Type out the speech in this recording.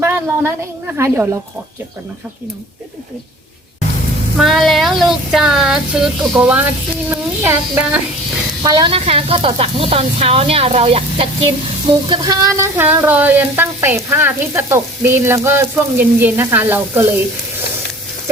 บ้านเรานั่นเองนะคะ เดี๋ยวเราขอเก็บกันนะคะพี่น้องตึ๊ดๆๆมาแล้วลูกจ้าชุดโกโกวาที่น้องอยากได้ มาแล้วนะคะ ก็ต่อจากเมื่อตอนเช้าเนี่ยเราอยากจะกินหมูกระทะนะคะ รอยันตั้งแต่ผ้าที่จะตกดินแล้วก็ช่วงเย็นๆนะคะ เราก็เลย